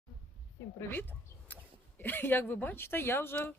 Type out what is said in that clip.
Всім привіт! Як ви бачите, я вже